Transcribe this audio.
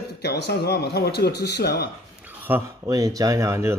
给我30万嘛，他说这个值10来万。好，我给你讲一讲这个。